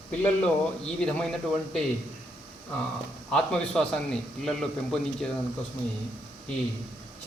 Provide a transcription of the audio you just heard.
పిల్లల్లో ఈ విధమైనటువంటి ఆత్మవిశ్వాసాన్ని పిల్లల్లో పెంపొందించేదానికోసమే ఈ.